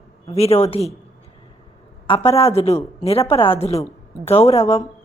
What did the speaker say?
విరోధి, అపరాధులు, నిరపరాధులు, గౌరవం.